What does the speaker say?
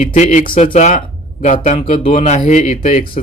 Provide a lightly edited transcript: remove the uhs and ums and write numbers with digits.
इथे एक्सचा घातांक 2 आहे, इथे एक्स.